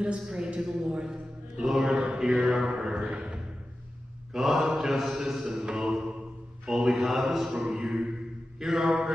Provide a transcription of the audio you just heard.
Let us pray to the Lord. Lord, hear our prayer. God of justice and love, all we have is from you. Hear our prayer.